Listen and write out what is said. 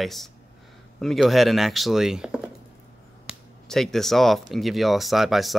Let me go ahead and actually take this off and give you all a side-by-side.